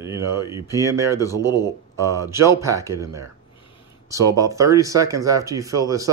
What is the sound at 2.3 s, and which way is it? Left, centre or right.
Speech, centre.